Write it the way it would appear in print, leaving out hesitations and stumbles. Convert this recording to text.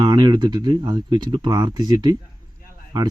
നാണയം എടുത്തിട്ടിട്ട് അതൊക്കെ വെച്ചിട്ട് പ്രാർത്ഥിച്ചിട്ട്.